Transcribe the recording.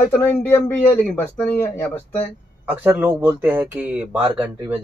इतना इंडिया में भी है लेकिन बसता नहीं है, यहाँ बसता है। अक्सर लोग बोलते हैं कि बाहर कंट्री में।